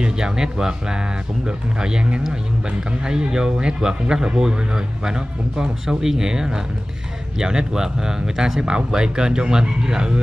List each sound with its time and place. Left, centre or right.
0.0 s speech: centre